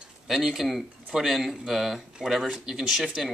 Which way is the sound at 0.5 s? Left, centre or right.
Centre.